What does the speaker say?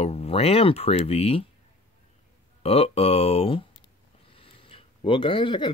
Ram Privy. Uh-oh. Well, guys, I got to